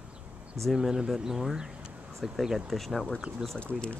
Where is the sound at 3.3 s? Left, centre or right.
Right.